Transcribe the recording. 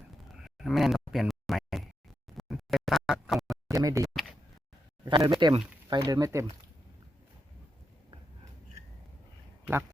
ไม่แน่นต้องเปลี่ยนใหม่ ไฟฟ้าเข้าหัวเทียนไม่ดี ไฟเดินไม่เต็ม ไฟเดินไม่เต็ม ปลั๊ก